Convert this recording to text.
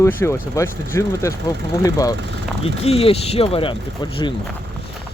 Лишилося, бачите, джинми теж повигрібали. Які є ще варіанти по джинмах?